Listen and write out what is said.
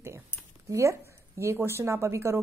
हैं। क्लियर? ये क्वेश्चन आप अभी करो।